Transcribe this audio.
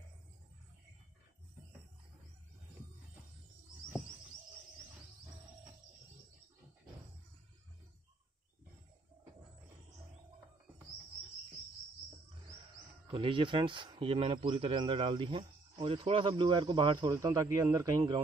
तो लीजिए फ्रेंड्स, ये मैंने पूरी तरह अंदर डाल दी है और ये थोड़ा सा ब्लू वायर को बाहर छोड़ देता हूँ ताकि अंदर कहीं ग्राउंड।